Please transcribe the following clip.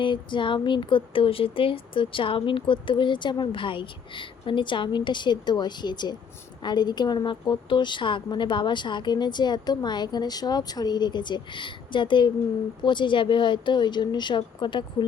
Chowmein করতে বসেছে। তো চাউমিন করতে বসেছে আমার ভাই, মানে চাউমিনটা সেদ্ধ বসিয়েছে। আর এদিকে আমার মা কত শাক, মানে বাবা শাক এনেছে এত, মা এখানে সব ছড়িয়ে রেখেছে যাতে পচে যাবে হয়তো, ওই জন্য সব কটা খুলে।